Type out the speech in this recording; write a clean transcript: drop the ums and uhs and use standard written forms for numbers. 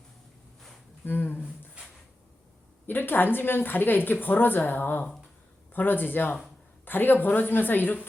이렇게 앉으면 다리가 이렇게 벌어져요. 벌어지죠. 다리가 벌어지면서 이렇게.